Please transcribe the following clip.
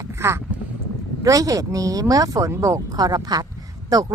ค่ะ ด้วยเหตุนี้เมื่อฝนโบกขรพรรษตก